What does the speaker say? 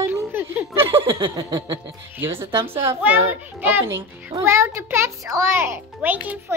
Give us a thumbs up for opening. Well, the pets are waiting for.